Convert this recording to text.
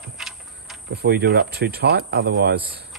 Before you do it up too tight, otherwise